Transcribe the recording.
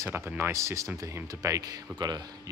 Set up a nice system for him to bake. We've got a